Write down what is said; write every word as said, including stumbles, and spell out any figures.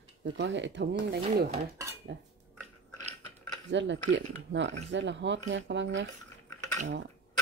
Rồi có hệ thống đánh lửa này. Đây. Rất là tiện lợi, rất là hot nhé các bác nhé. Đó.